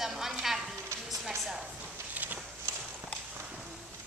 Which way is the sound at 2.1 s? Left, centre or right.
Right.